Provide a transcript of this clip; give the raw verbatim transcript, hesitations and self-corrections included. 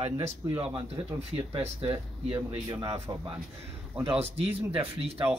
Beiden Nestbrüder waren Dritt- und Viertbeste hier im Regionalverband. Und aus diesem, der fliegt auch.